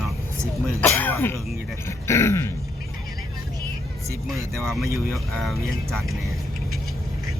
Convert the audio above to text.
เนาะ 10 มื้อก็ถือว่าเหิงอยู่เด้ 10 มื้อ แต่ว่ามาอยู่เวียงจันทน์นี่